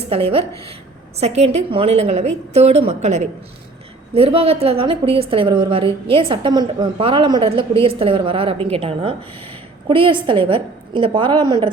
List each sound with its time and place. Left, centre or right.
0.1 s a woman's voice: right